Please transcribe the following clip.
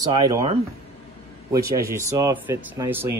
Sidearm, which as you saw fits nicely